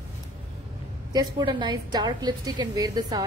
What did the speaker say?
Just put a nice dark lipstick and wear the saree.